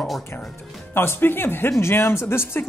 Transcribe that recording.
Or character. Now, speaking of hidden gems, this particular